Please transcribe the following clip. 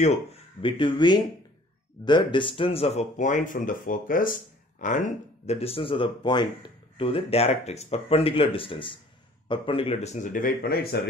Between the distance of a point from the focus and the distance of the point to the directrix, perpendicular distance. Perpendicular distance divide பண்ணா it's a